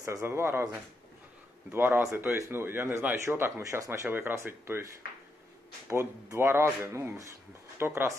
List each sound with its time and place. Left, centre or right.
0.0 s speech: right
4.1 s speech: right
6.3 s speech: right